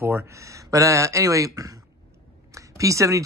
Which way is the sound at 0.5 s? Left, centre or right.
Right.